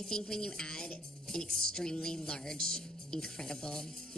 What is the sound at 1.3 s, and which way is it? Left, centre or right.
Speech, left.